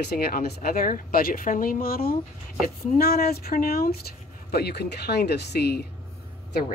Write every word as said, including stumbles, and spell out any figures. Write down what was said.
Noticing it on this other budget-friendly model, it's not as pronounced, but you can kind of see the